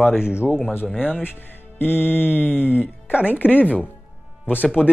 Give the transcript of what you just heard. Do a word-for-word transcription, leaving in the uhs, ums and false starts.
Horas de jogo, mais ou menos. E, cara, é incrível você poder